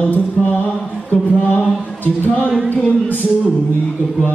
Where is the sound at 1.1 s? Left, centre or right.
Left.